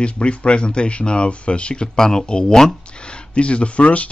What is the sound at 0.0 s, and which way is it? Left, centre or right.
Speech, left.